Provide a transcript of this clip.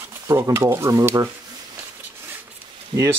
Broken bolt remover. Yes,